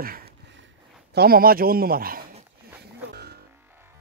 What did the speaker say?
Tamam hacı, 10 numara.